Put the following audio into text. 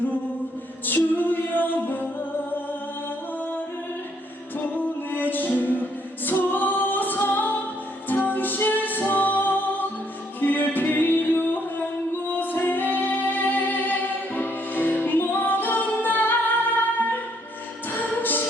주여 나를 보내주소서. 당신 손길 필요한 곳에 먼 날 당신.